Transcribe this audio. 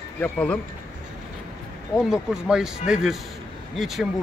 Yapalım. 19 Mayıs nedir? Niçin